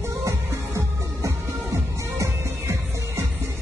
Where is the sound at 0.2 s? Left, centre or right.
Right.